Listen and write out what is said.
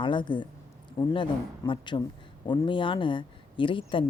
அழகு, உன்னதம் மற்றும் உண்மையான இறைத்தன்மை.